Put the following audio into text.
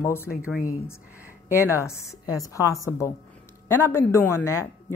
Mostly greens in us as possible. And I've been doing that.